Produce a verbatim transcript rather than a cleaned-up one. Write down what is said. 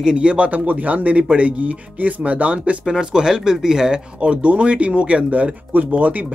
लेकिन ये बात हमको ध्यान देनी पड़ेगी कि इस मैदान पे स्पिनर्स को हेल्प मिलती है और दोनों ही टीमों के अंदर कुछ बहुत ही।